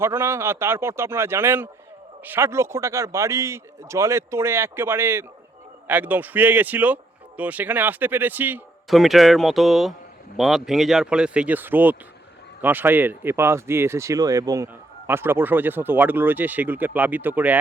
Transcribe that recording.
ঘটনা। আর তারপর তো আপনারা জানেন 60 লক্ষ টাকার বাড়ি জলের তোড়ে একেবারে একদম শুয়ে গেছিল। তো সেখানে আসতে পেরেছি। 100 মিটারের মতো বাঁধ ভেঙে যাওয়ার ফলে সেই যে স্রোত কাঁসাইয়ের এপাশ দিয়ে এসেছিল এবং পাঁশকুড়া পৌরসভার যে সমস্ত ওয়ার্ডগুলো রয়েছে সেগুলোকে প্লাবিত করে।